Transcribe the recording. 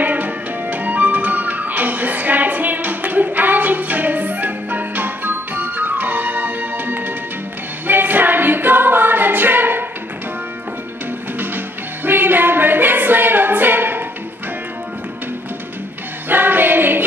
And described him with adjectives. Next time you go on a trip, remember this little tip. The minute